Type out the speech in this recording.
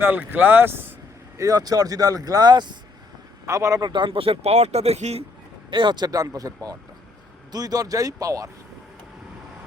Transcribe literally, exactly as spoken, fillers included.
Glass, এই হচ্ছে original glass. আবার আমরা ডান পাশের পাওয়ারটা দেখি। এই হচ্ছে ডান পাশের পাওয়ারটা, দুই দরজাই পাওয়ার।